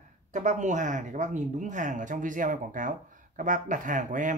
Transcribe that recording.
Các bác mua hàng thì các bác nhìn đúng hàng ở trong video em quảng cáo, các bác đặt hàng của em.